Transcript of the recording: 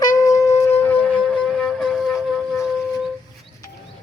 (no speech)